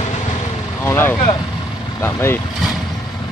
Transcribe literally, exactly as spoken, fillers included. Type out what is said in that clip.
I don't know. Not me.